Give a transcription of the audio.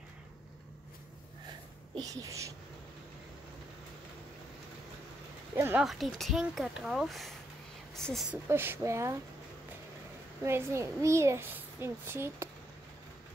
Wir haben auch die Tanker drauf. Es ist super schwer. Ich weiß nicht, wie es den zieht.